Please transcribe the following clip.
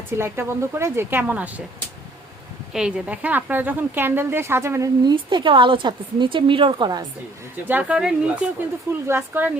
লাইটটা বন্ধ করে যে কেমন আসে। এই যে দেখেন, আপনারা যখন ক্যান্ডেল দিয়ে সাজাবেন, নিচ থেকেও আলো ছাড়তেছে, নিচে মিরর করা আছে, যার কারণে নিচেও কিন্তু ফুল গ্লাস করা।